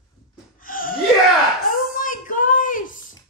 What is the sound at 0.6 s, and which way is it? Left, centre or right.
Gasp, left.